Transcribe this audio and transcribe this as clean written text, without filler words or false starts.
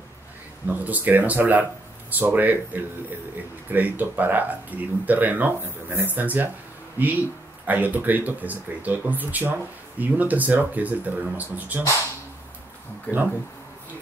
Nosotros queremos hablar sobre el crédito para adquirir un terreno en primera instancia, y hay otro crédito que es el crédito de construcción y uno tercero que es el terreno más construcción. ¿No? Ok.